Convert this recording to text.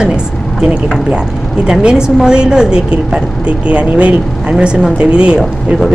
Tiene que cambiar. Y también es un modelo de que a nivel, al menos en Montevideo, el gobierno